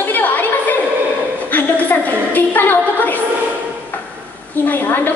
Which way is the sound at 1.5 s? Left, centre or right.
Left.